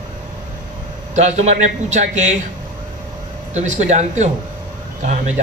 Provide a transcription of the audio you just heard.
तो हज़रत उमर ने पूछा कि तुम इसको जानते हो? कहा, मैं।